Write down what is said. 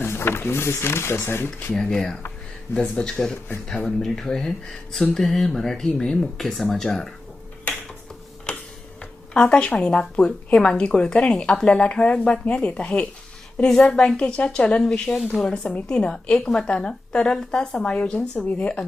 नागपुर केंद्र से प्रसारित किया गया। 10:58 हुए हैं। सुनते हैं मराठी में मुख्य समाचार। आकाशवाणी नागपूर, हेमांगी कुलकर्णी आपल्याला ठळक बातम्या देत आहे. रिझर्व्ह बँकेच्या चलनविषयक धोरण समितीनं एकमतानं तरलता समायोजन सुविधे.